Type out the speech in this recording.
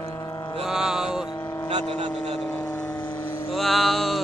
Wow. Nato, nato, nato, nato. Wow.